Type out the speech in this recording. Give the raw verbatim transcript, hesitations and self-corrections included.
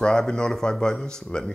Subscribe and notify buttons. Let me